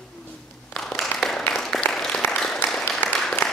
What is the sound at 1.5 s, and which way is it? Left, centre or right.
Applause, centre.